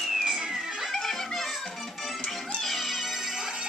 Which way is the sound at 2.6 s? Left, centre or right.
Centre.